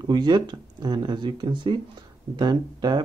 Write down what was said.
widget, and as you can see, then tap.